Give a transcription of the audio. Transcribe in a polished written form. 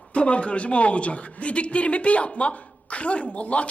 Tamam karıcığım, o olacak. Dediklerimi bir yapma, kırarım vallahi.